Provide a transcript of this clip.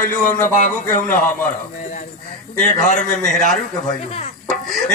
भैलू हम ना बाबू के हम ना हमर हम। ए घर में मेहरारू के भैलू।